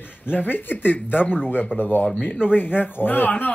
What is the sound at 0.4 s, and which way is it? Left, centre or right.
Speech, left.